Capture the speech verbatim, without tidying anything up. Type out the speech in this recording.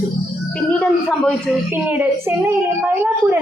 പിന്നീട് എന്ത് സംഭവിച്ചു? പിന്നീട് ചെന്നൈയിലെ മൈലാപ്പൂർ.